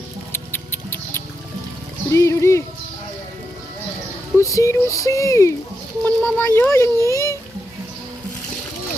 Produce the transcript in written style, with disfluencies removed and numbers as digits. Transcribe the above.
ดูดิ ดูดิ ดูสิ ดูสิ มันมาเยอะอย่างนี้